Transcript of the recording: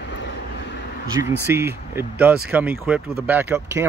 As you can see, it does come equipped with a backup camera.